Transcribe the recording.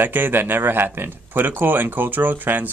Decade That Never Happened: Political and Cultural Trends.